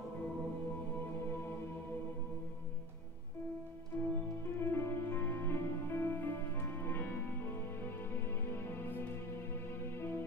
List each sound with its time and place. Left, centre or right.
1.3 s music: left
3.9 s music: left